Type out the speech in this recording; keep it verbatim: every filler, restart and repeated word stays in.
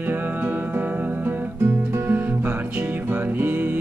Partiva.